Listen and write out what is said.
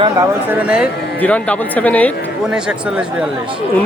778। 01778। 194142।